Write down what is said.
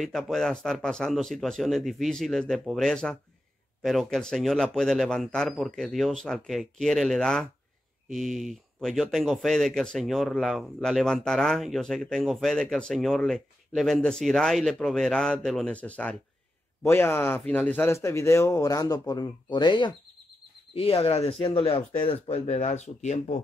Ahorita pueda estar pasando situaciones difíciles de pobreza, pero que el Señor la puede levantar, porque Dios al que quiere le da. Y pues yo tengo fe de que el Señor la levantará. Yo sé que tengo fe de que el Señor le bendecirá y le proveerá de lo necesario. Voy a finalizar este video orando por ella y agradeciéndole a ustedes, pues, ¿verdad?, su tiempo.